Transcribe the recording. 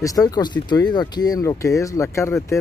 Estoy constituido aquí en lo que es la carretera.